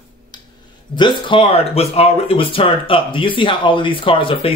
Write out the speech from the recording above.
This card was already, it was turned up. Do you see how all of these cards are facing?